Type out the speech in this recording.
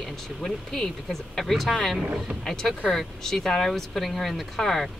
And she wouldn't pee because every time I took her, she thought I was putting her in the car.